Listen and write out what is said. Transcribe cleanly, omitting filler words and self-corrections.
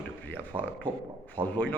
Ya top fazla.